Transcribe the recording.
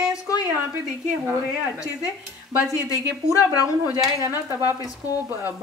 इसको यहाँ पे देखिए हो रहे हैं अच्छे से। बस ये देखिए पूरा ब्राउन हो जाएगा ना, तब आप इसको।